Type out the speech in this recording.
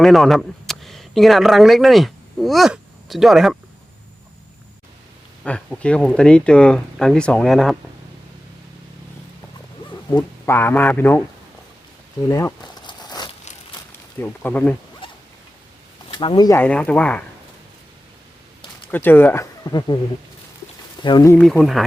แน่นอนครับ นี่ขนาดรังเล็กนะนี่ สุดยอดเลยครับ อ่ะโอเคครับผมตอนนี้เจอรังที่สองแล้วนะครับ มุดป่ามาพี่น้อง เจอแล้ว เดี๋ยวก่อนแป๊บนึง รังไม่ใหญ่นะครับแต่ว่า ก็เจออะ แถวนี้มีคนหา